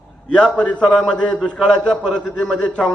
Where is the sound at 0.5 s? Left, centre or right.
Centre.